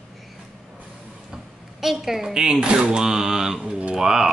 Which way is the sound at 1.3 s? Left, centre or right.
Centre.